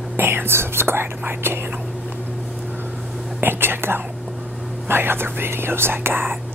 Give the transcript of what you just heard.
And subscribe to my channel. And check out my other videos I got.